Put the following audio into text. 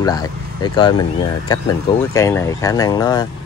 Lại để coi mình cách mình cứu cái cây này, khả năng nó.